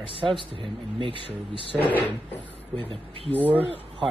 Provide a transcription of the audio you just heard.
Ourselves to Him and make sure we serve Him with a pure heart.